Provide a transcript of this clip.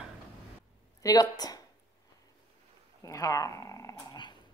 Är det gott? Ja.